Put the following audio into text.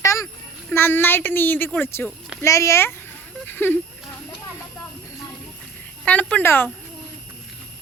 നന്നായിട്ട് നീന്തി കുളിച്ചു അല്ലേ? തണുപ്പുണ്ടോ?